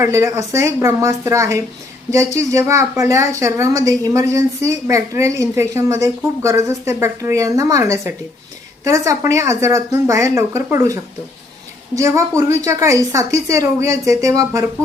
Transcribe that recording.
काढलेलं असं एक ब्रह्मास्त्र आहे, ज्याची जेव्हा आपल्या शरीरामध्ये इमर्जन्सी बॅक्टेरियल इन्फेक्शनमध्ये खूप गरज असते बॅक्टेरियांना मारण्यासाठी, तरच आपण या आजारातून बाहेर लवकर पडू शकतो. जेव्हा पूर्वीच्या काळी साथीचे रोग यायचे तेव्हा भरपूर.